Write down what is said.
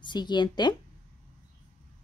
Siguiente.